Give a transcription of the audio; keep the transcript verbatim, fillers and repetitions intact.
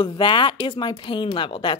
That is my pain level. That's